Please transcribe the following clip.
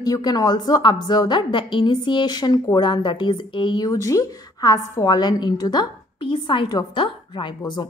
You can also observe that the initiation codon, that is AUG, has fallen into the P site of the ribosome.